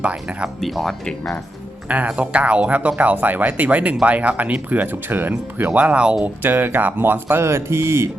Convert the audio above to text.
ใบนะครับดีออสเก่งมาก ตัวเก่าครับตัวเก่าใส่ไว้ติดไว้1ใบครับ อันนี้เผื่อฉุกเฉิน เผื่อว่าเราเจอกับ monster ที่